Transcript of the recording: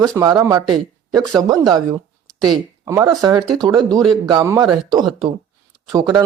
દિવસ મારા માટે એક સંબંધ આવ્યો. તે અમારા શહેરથી થોડે દૂર એક ગામમાં રહેતો હતો. છોકરાનું.